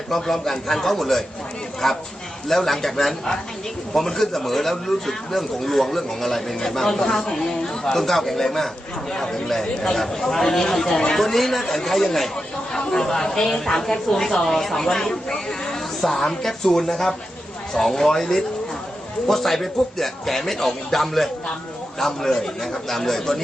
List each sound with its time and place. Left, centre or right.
0.1 s a man's voice: centre
9.1 s speech: left
9.9 s a man's voice: centre
14.8 s speech: left
16.0 s a man's voice: centre